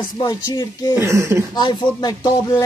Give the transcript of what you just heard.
Majd csirkét, iPhone meg tablet.